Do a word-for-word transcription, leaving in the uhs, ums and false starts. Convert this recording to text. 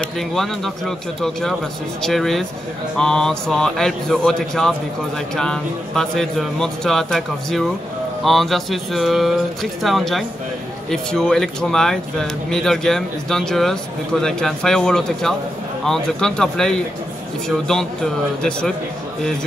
Playing one Undercloak Talker versus Cherries, and for help the O T K because I can pass it the monster attack of zero. And versus uh, Trickstar Engine, if you Electrumite, the middle game is dangerous because I can firewall O T K. And the counterplay, if you don't uh, disrupt, is